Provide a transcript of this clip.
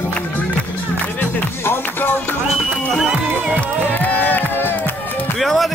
Am kaldı. Duyamadım.